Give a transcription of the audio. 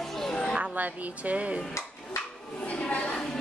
I love you too.